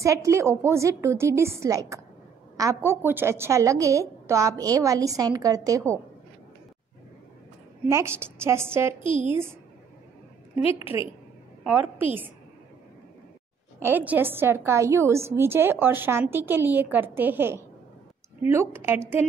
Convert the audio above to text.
Exactly opposite to the dislike. आपको कुछ अच्छा लगे तो आप ए वाली साइन करते हो। Next gesture is victory और पीस। ए जेस्चर का यूज विजय और शांति के लिए करते हैं। Look at the